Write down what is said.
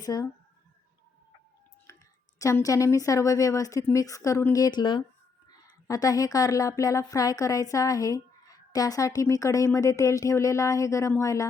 चमच्याने मी सर्व व्यवस्थित मिक्स करून घेतलं. आता हे कारलं आपल्याला फ्राय करायचं आहे. त्यासाठी मी कढईमध्ये तेल ठेवलेलं आहे गरम व्हायला.